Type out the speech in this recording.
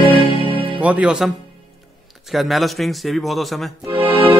बहुत ही औसम। इसके बाद मेलो स्ट्रिंग्स, ये भी बहुत औसम है।